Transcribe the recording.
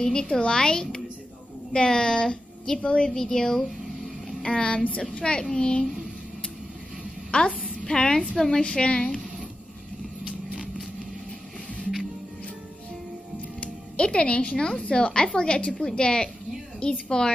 You need to like the giveaway video, subscribe me, ask parents permission. International, so I forget to put there is for.